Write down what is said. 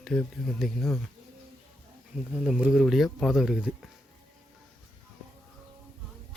அப்படியே வந்தீங்கன்னா அங்கே அந்த முருகருடைய பாதம் இருக்குது.